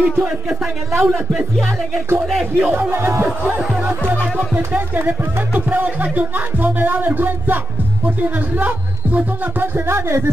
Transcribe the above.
Bicho es que está en el aula especial en el colegio. Aula especial, pero esto es la competencia. Represento prevocacional, no me da vergüenza. Porque en el rap no son las falsedades.